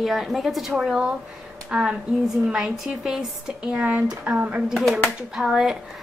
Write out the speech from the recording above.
Makeup tutorial using my Too Faced and Urban Decay Electric Palette.